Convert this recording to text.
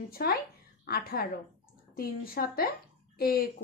6 18, 3 7 21।